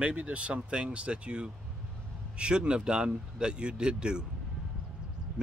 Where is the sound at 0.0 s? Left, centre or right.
Right.